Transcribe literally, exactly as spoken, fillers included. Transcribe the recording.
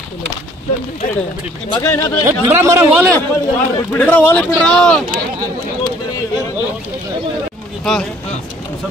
ಬಿಡ್ರ ಮರ ವಾಲೆ ಬಿಡ್ರ ವಾಲೆ ಬಿಡ್ರ. ಹಾ.